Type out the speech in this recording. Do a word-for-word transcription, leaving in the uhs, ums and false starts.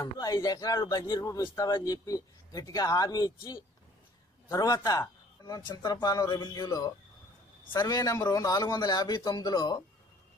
ఐదు ఎకరాలు బంజరు భూమి ఇస్తామని చెప్పి గట్టిగా హామీ ఇచ్చి తర్వాత చింతలపాలెం రెవెన్యూలో సర్వే నెంబరు నాలుగు వందల యాభై తొమ్మిదిలో.